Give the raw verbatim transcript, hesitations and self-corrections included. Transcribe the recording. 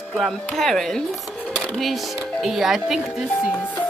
Grandparents, which yeah, I think this is.